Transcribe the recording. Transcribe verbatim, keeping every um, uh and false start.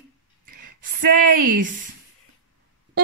Seis.